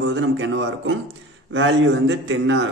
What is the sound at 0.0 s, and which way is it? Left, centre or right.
A man's voice, right.